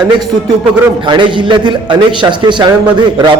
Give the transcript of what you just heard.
अनेक स्तुत्य उपक्रम ठाणे जिल्ह्यातील अनेक शासकीय शाळांमध्ये.